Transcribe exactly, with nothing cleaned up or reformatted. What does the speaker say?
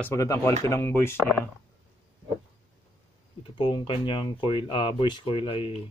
Mas maganda ang quality ng voice niya. Ito po ang kanyang coil, uh, voice coil ay.